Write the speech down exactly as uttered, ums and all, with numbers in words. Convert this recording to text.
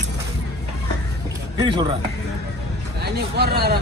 சரி சொல்கிறேன்.